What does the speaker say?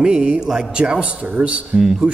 Me like jousters who